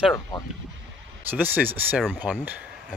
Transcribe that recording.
Sareham Pond. So this is Sareham Pond, and